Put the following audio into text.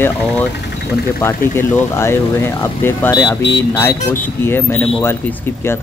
और उनके पार्टी के लोग आए हुए हैं। आप देख पा रहे हैं अभी नाइट हो चुकी है, मैंने मोबाइल को स्किप किया था।